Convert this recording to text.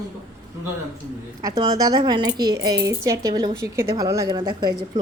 আর তোমাদের দাদা ভাই নাকি এই চেয়ার টেবিলে বসে খেতে ভালো লাগে না। দেখো এই যে।